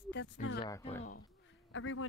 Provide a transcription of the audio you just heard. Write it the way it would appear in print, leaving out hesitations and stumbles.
That's not, Exactly. No. Everyone.